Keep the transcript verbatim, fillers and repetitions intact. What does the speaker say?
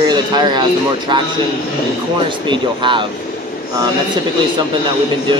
The tire has, the more traction and corner speed you'll have. Um, that's typically something that we've been doing.